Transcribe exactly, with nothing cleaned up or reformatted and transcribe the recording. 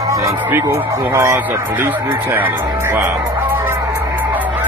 The unspeakable horrors of police brutality. Wow.